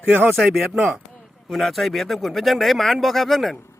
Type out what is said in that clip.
คือเฮาใส่เบ็ดเนาะคุณน่ะใส่เบ็ดทั้งคุณเป็นจังไดหมานบ่ครับทั้งนั้น